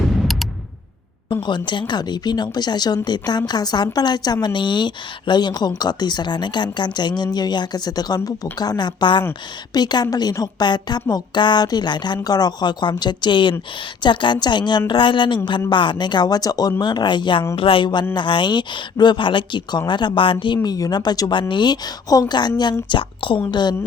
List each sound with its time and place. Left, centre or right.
1.3 s a woman's voice: left
9.7 s a woman's voice: left
18.1 s speech: left
20.6 s a woman's voice: left
23.5 s speech: left